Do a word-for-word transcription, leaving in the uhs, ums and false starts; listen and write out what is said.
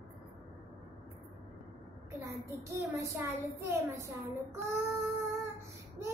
क्रांति की मशाल से मशाल को।